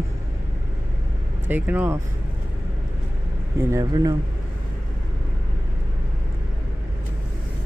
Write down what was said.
Taking off. You never know.